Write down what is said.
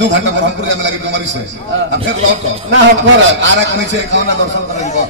2 घंटा ब्रह्मपुर जाने लगी डुमरी से आ फिर लौट ना, हम करब। आरा के नीचे कौना दर्शन करेंगे।